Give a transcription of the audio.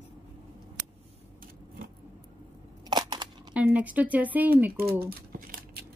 and next వచ్చేసి మీకు